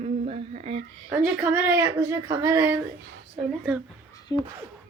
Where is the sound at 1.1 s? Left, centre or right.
Centre.